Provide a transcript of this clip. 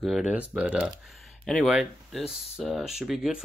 Good it is, but anyway, this should be good.